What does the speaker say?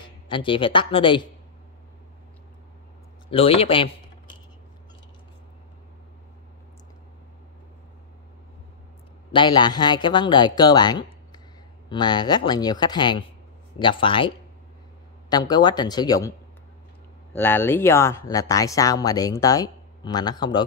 Anh chị phải tắt nó đi. Lưu ý giúp em. Đây là hai cái vấn đề cơ bản mà rất là nhiều khách hàng gặp phải trong cái quá trình sử dụng, là lý do là tại sao mà điện tới mà nó không đổ.